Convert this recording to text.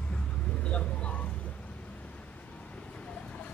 Ito lang po.